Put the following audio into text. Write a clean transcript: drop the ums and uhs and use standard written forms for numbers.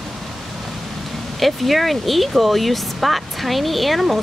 If you're an eagle, you spot tiny animals.